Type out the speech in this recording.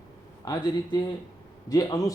આ જ રીતે જે અનુ.